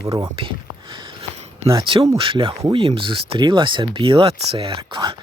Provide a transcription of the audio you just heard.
Європі. На цьому шляху їм зустрілася Біла Церква.